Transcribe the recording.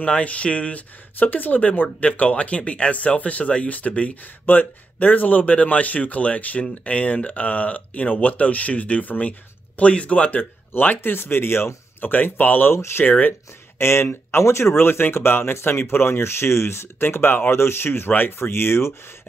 Nice shoes. So it gets a little bit more difficult. I can't be as selfish as I used to be, but there's a little bit of my shoe collection and, you know, what those shoes do for me. Please go out there, like this video, okay? Follow, share it. And I want you to really think about next time you put on your shoes, think about, are those shoes right for you?